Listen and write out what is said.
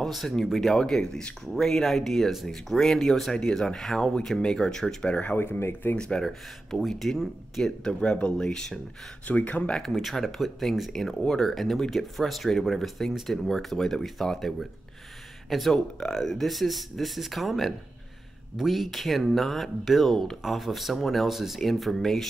All of a sudden, we'd all get these great ideas and these grandiose ideas on how we can make our church better, how we can make things better, but we didn't get the revelation. So we come back and we try to put things in order, and then we'd get frustrated whenever things didn't work the way that we thought they would. And so this is common. We cannot build off of someone else's information.